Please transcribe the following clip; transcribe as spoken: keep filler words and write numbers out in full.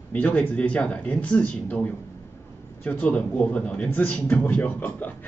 你就可以直接下载，连字型都有，就做得很过分哦，连字型都有。